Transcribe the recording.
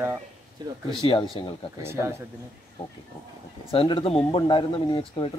കൃഷി ആവശ്യങ്ങൾക്കൊക്കെ. കൃഷി ആവശ്യത്തിന്. Okay okay okay. സാറിന്റെ അടുത്ത് മുമ്പുണ്ടായിരുന്ന മിനി എക്സ്കവേറ്റർ?